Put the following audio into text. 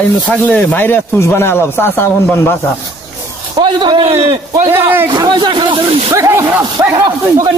থাকলে মাইরা তুষ বানা আলাপ চাচা বান বান বাসা। ওই।